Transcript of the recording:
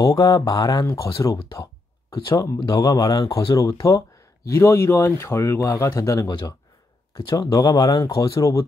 너가 말한 것으로부터, 그쵸? 너가 말한 것으로부터 이러이러한 결과가 된다는 거죠. 그쵸? 너가 말한 것으로부터.